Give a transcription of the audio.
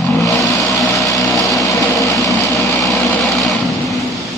(no speech)